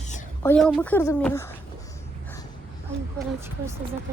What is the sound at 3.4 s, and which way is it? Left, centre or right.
Speech, centre.